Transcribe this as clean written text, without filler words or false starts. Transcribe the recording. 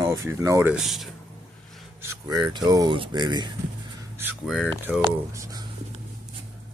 Know if you've noticed. Square toes, baby. Square toes.